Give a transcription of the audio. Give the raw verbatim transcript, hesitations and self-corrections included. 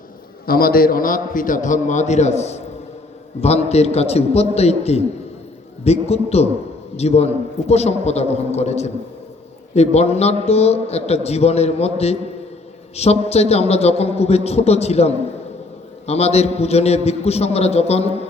আমাদের অনাথ পিতা ধর্মাধিরাজ ভান্তের কাছে উপাধ্যায়িত্বে ভিক্ষুত্ব জীবন উপসম্পদা গ্রহণ করেছেন। এই বর্ণাঢ্য একটা জীবনের মধ্যে সবচাইতে আমরা যখন খুবই ছোট ছিলাম, আমাদের পূজনীয় ভিক্ষু সংঘরা যখন।